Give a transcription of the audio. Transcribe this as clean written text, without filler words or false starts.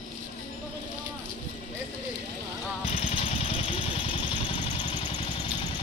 (no speech)